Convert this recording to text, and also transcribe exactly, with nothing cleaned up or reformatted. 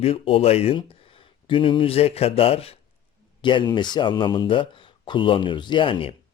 Bir olayın günümüze kadar gelmesi anlamında kullanıyoruz. Yani.